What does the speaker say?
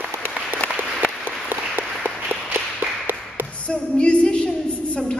So musicians sometimes